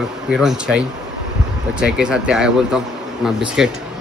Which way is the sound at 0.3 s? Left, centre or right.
Centre.